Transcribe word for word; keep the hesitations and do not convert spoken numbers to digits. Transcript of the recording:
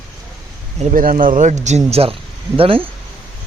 അതിന്റെ പേരാണ് red ginger. എന്താണ്?